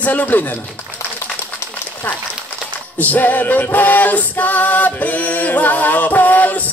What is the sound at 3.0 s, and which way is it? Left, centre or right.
Music, left.